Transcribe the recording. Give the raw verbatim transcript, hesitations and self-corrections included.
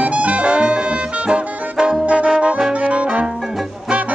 (no speech)